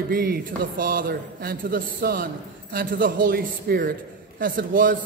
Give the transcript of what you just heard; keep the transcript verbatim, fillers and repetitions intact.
Be to the Father, and to the Son, and to the Holy Spirit, as it was